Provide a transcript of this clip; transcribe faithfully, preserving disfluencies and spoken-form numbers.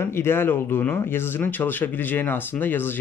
İdeal olduğunu, yazıcının çalışabileceğini aslında yazıcı.